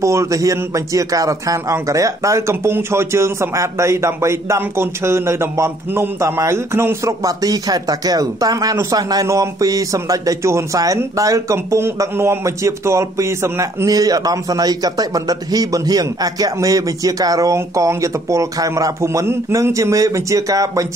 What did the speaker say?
ពលទាហានបញ្ជាការដ្ឋានអង្គរៈដែលកំពុងឈរជើងសម្អាតដីដើម្បីដាំកូនឈើនៅតំបន់ភ្នំតាម៉ៅក្នុងស្រុកបាទីខេត្តតាកែវតាមអនុសាសន៍ណែនាំពីសម្ដេចតេជោហ៊ុនសែនដែលកំពុងដឹកនាំបញ្ជាផ្ទាល់ពីសំណាក់នាយឧត្តមសេនីយ៍កតិបណ្ឌិតហ៊ីប៊ុនហៀងអគ្គមេបញ្ជាការរងកងយោធពលខេមរៈភូមិន្ទនិងជាមេបញ្ជាការបញ្